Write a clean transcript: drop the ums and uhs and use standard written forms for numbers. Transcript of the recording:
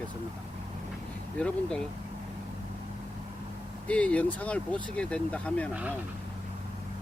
있습니다. 여러분들 이 영상을 보시게 된다 하면은.